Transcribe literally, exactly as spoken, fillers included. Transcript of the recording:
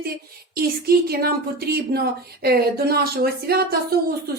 І скільки нам потрібно е, до нашого свята соусу.